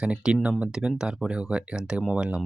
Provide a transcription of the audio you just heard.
এখানে tin number দিবেন, তারপরে এখান থেকে মোবাইল নাম্বার।